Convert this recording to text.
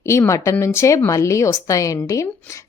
ఈ మటన్ నుంచే మళ్ళీ వస్తాయండి.